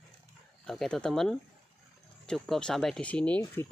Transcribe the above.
Oke teman-teman, cukup sampai di sini.